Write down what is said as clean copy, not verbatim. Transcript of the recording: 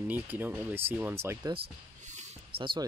Unique, you don't really see ones like this. So that's what I